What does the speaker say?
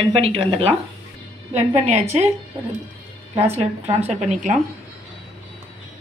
Blend பண்ணிட்டு வந்துடலாம். Blend பண்ணியாச்சு. ஒரு கிளாஸில் ட்ரான்ஸ்ஃபர் பண்ணிக்கலாம்.